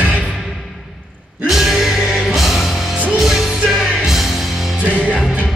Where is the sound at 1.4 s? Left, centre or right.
Centre.